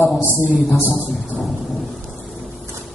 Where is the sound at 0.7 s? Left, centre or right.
Left.